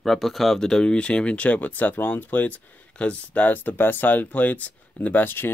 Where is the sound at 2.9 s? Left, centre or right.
Left.